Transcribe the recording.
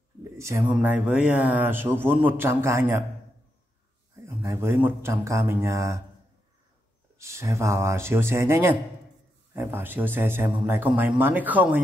Để xem hôm nay với số vốn 100k anh ạ. Hôm nay với 100k mình sẽ vào siêu xe nhé nhé. Vào siêu xe xem hôm nay có may mắn hay không anh.